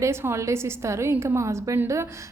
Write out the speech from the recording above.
Days holidays ఇస్తారు. ఇంకా మా హస్బెండ్